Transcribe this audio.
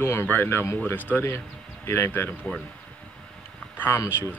Doing right now more than studying, it ain't that important. I promise you it's